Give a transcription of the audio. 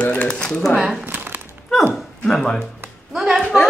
Adesso, sai. Com'è? No, non è male. Non è male.